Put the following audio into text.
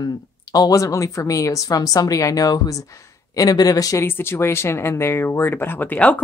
Well, it wasn't really for me. It was from somebody I know who's in a bit of a shitty situation and they're worried about what the outcome